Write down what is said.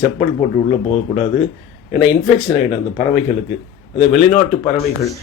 செப்பல் போட்டு உள்ளே போகக்கூடாது. ஏன்னா இன்ஃபெக்ஷன் ஆகிடும் அந்த பறவைகளுக்கு. அது வெளிநாட்டு பறவைகள்.